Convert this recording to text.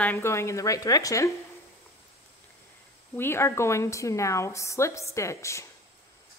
I'm going in the right direction. We are going to now slip stitch.